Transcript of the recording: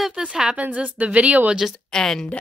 If this happens, the video will just end.